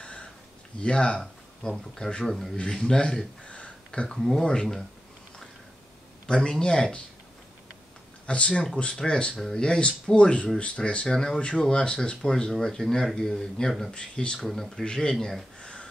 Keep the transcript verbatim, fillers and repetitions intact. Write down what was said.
Я вам покажу на вебинаре, как можно поменять оценку стресса. Я использую стресс, я научу вас использовать энергию нервно-психического напряжения.